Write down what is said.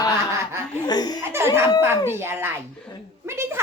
เธอทำความดีอะไร ไม่ได้ท